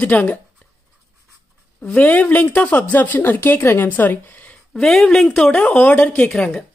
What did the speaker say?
கொடுத்துட்டாங்க. Wave length of absorption அது கேட்குறாங்க. I'm sorry, wave லெங்க்த்தோட order கேட்குறாங்க.